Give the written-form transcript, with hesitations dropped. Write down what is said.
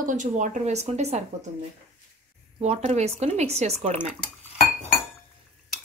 కొంచెం వాటర్ వేసుకుంటే సరిపోతుంది. వాటర్ వేసుకుని మిక్స్ చేసుకోవడమే.